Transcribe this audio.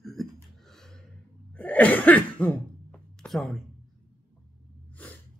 Sorry.